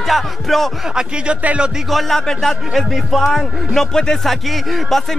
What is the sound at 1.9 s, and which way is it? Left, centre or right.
Speech, centre.